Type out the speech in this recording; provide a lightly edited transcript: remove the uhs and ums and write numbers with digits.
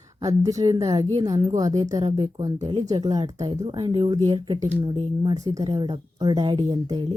ಅದರಿಂದಾಗಿ ನನಗೂ ಅದೇ ಥರ ಬೇಕು ಅಂತೇಳಿ ಜಗಳ ಆಡ್ತಾಯಿದ್ರು. ಆ್ಯಂಡ್ ಇವಳಿಗೆ ಹೇರ್ ಕಟ್ಟಿಂಗ್ ನೋಡಿ ಹೆಂಗೆ ಮಾಡಿಸಿದ್ದಾರೆ ಅವ್ರ ಡ್ಯಾಡಿ ಅಂತೇಳಿ.